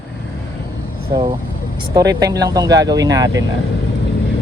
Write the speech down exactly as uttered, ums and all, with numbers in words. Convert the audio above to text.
So, story time lang tong gagawin natin ah.